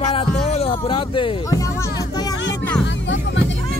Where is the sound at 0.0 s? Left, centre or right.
Left.